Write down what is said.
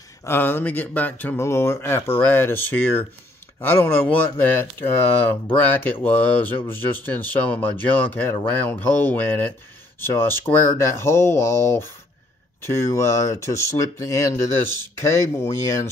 Let me get back to my little apparatus here. I don't know what that bracket was. It was just in some of my junk. It had a round hole in it. So I squared that hole off to slip the end of this cable in.